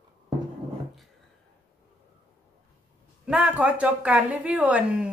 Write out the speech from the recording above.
น่าขอจบการรีวิวอัน